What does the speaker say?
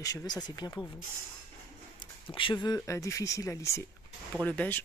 Les cheveux, ça c'est bien pour vous. Donc cheveux difficiles à lisser pour le beige.